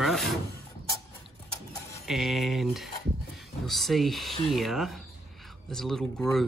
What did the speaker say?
And you'll see here, there's a little groove.